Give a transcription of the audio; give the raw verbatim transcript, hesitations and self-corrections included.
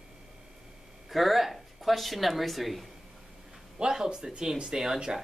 Correct. Question number three. What helps the team stay on track?